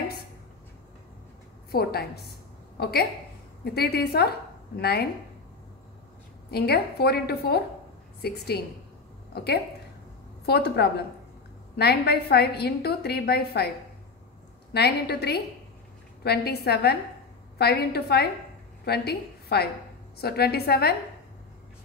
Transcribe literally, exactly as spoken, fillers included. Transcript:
Four times. Okay, three threes are nine. இங்கே four into four sixteen. Okay, fourth problem, nine by five into three by five. Nine into three twenty seven, five into five twenty five. So twenty seven.